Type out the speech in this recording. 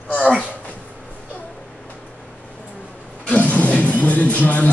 With it, driving.